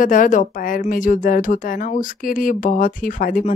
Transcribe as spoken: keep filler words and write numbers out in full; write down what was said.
दर्द और पैर में जो दर्द होता है ना, उसके लिए बहुत ही फ़ायदेमंद।